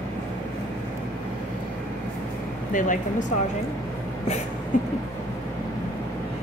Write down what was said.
They like the massaging.